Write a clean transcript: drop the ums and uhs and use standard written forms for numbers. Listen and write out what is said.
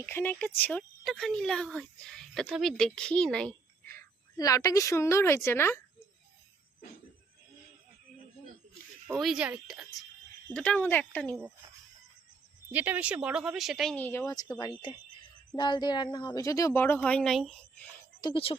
এখানে একটা ছোট্টখানি লাউ হয়, এটা তো আমি দেখিই নাই। লাউটা কি সুন্দর হয়েছে না? ওই যে আরেকটা আছে, দুটার মধ্যে একটা নিব, যেটা বেশি বড় হবে সেটাই নিয়ে যাবো আজকে বাড়িতে। ডাল দিয়ে রান্না হবে, যদিও বড় হয় নাই তো কিছু।